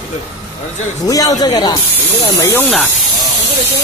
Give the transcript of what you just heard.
不要这个的，这个没用的。